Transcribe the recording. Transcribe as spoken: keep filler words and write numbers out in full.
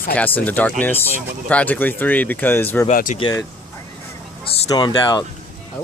Cast into Darkness. Practically three because we're about to get stormed out.